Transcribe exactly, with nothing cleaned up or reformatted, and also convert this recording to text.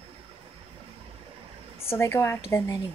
So they go after them anyway.